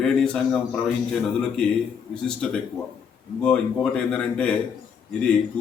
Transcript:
త్రివేణి సంగమం ప్రవహించే నదులకి విశిష్టత ఎక్కువ. ఇంకొకటి ఏంటంటే ఇది.